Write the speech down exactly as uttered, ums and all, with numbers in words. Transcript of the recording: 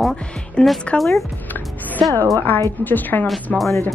In this color. So I'm just trying on a small in a different